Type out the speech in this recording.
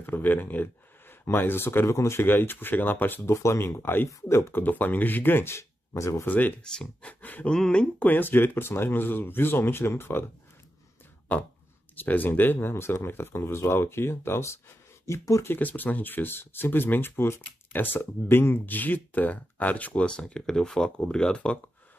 Pra verem ele. Mas eu só quero ver quando eu chegar aí, tipo, chegar na parte do Doflamingo. Aí fudeu, porque o Doflamingo é gigante. Mas eu vou fazer ele, sim. Eu nem conheço direito o personagem, mas visualmente ele é muito foda. Ó, os pezinhos dele, né? Mostrando como é que tá ficando o visual aqui e tal. E por que que esse personagem é difícil? Simplesmente por essa bendita articulação aqui. Cadê o foco? Obrigado, foco.